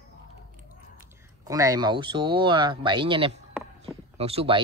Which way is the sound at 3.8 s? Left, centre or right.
Centre.